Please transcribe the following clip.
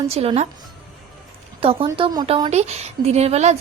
ছিল না, তখন তো মোটামুটি দিনের বেলা।